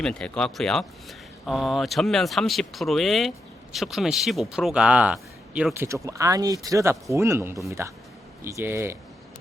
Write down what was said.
될 것 같고요. 전면 30%에 측후면 15%가 이렇게 조금 안이 들여다 보이는 농도입니다. 이게.